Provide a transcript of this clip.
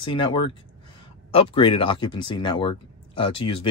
Network, upgraded occupancy network to use